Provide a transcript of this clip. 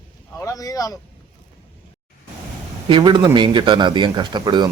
അവിടെ മീൻ കാണും. ഇവിടുന്ന് മീൻ കിട്ടാൻ അധികം കഷ്ടപ്പെടുക.